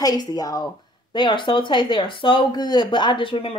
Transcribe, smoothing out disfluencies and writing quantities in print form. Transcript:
Tasty, y'all. They are so tasty. They are so good. But I just remember